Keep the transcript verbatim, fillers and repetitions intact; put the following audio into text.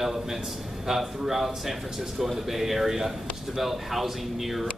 Developments uh, throughout San Francisco and the Bay Area to develop housing near.